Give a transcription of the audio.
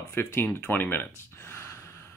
15 to 20 minutes.